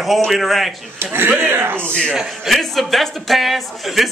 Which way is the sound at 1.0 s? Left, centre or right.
Right.